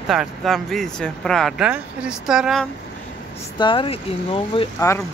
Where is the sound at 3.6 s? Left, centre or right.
Left.